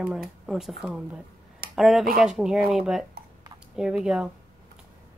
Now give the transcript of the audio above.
Camera, or it's a phone, but I don't know if you guys can hear me, but here we go.